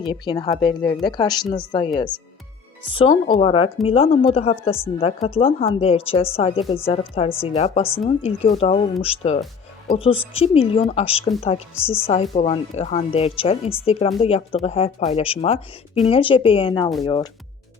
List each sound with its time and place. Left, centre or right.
0.0 s speech: centre
2.9 s a woman's voice: centre